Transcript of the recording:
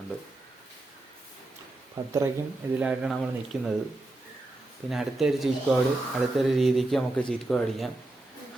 അത്രയ്ക്കും ഇതിലായിട്ടാണ് നമ്മൾ നിൽക്കുന്നത്. പിന്നെ അടുത്തൊരു ചീറ്റ് കോഡ്, അടുത്തൊരു രീതിക്ക് നമുക്ക് ചീറ്റ് കോഡ് അടിക്കാം.